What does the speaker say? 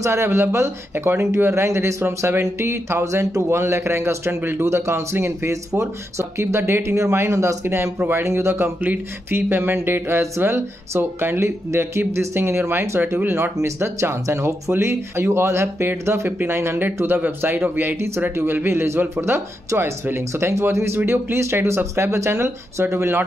Are available according to your rank, that is from 70,000 to 1 lakh rank student will do the counseling in phase 4. So keep the date in your mind. On the screen I am providing you the complete fee payment date as well. So kindly keep this thing in your mind so that you will not miss the chance. And hopefully you all have paid the 5900 to the website of VIT so that you will be eligible for the choice filling. So thanks for watching this video. Please try to subscribe the channel so that you will not